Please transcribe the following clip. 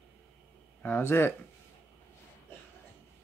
How's it?